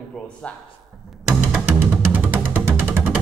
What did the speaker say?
Bro slaps.